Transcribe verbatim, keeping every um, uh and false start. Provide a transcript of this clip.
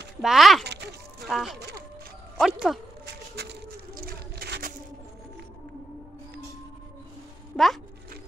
ബാ. ആ, ഓടിക്കോ. ബാ.